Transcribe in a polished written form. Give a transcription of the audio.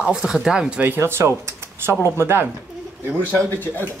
Of de geduimd, weet je dat zo. Sabbel op mijn duim. Je moeder zei ook dat je